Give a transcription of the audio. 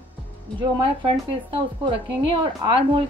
जो हमारा front piece था उसको रखेंगे और आर्म होल।